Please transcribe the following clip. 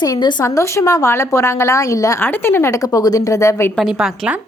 சேர்ந்து சந்தோஷமா வாழ போறாங்களா இல்ல அடுத்து என்ன நடக்க போகுதுன்றத வெயிட் பண்ணி பார்க்கலாம்.